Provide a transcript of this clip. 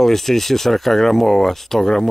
Из 30-40-граммового 100 граммов.